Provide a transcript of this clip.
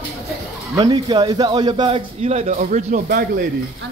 Monica, is that all your bags? You like the original bag lady.